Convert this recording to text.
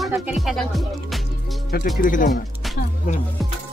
ତରକାରୀ ଖିଆ ଚାଲିଛି। ସେଟା একটু রেখে দাও না।